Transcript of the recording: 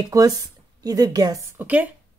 Aqueous, இது case. Okay.